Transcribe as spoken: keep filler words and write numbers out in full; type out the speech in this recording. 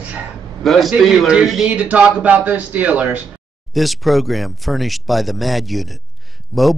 The I think we do Steelers. need to talk about those Steelers. This program furnished by the MAD Unit. Mobile.